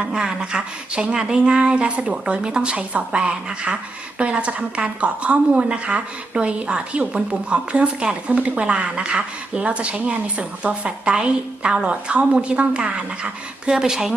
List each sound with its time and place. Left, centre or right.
0.0 s speech: centre
13.7 s speech: centre